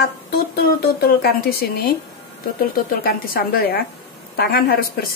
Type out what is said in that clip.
Tutul-tutulkan di sini, tutul-tutulkan di sambal ya. Tangan harus bersih.